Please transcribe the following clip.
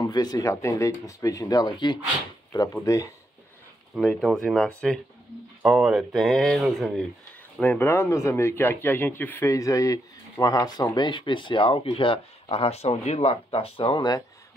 Vamos ver se já tem leite nos peitinhos dela aqui, para poder o leitãozinho nascer. Olha, tem, meus amigos. Lembrando, meus amigos, que aqui a gente fez aí uma ração bem especial, que já é a ração de lactação, né?